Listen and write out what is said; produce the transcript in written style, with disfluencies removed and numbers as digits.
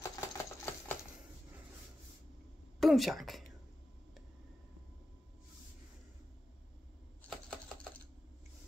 Boom shock.